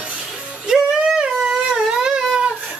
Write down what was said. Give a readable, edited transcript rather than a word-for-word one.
Yeah!